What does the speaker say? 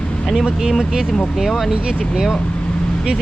อันนี้เมื่อกี้ 16 นิ้ว อันนี้ 20 นิ้ว